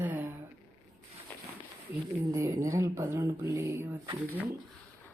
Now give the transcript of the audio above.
இந்த நிரல் 11.25.